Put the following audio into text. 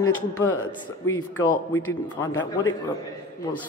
Little birds that we've got, we didn't find out what it was.